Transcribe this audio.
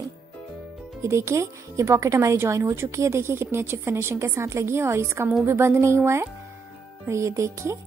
ये देखिए ये पॉकेट हमारी ज्वाइन हो चुकी है। देखिए कितनी अच्छी फिनिशिंग के साथ लगी है और इसका मुंह भी बंद नहीं हुआ है। और ये देखिए।